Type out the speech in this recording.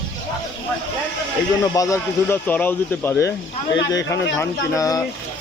এই জন্য বাজার কিছুটা চড়াও যেতে পারে। এই যে এখানে ধান কিনা।